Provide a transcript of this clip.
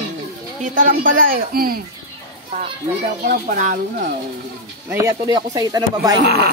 Hita lang pala eh. Hindi pa lang panalo na. Nahiya tuloy ako sa hita ng babae.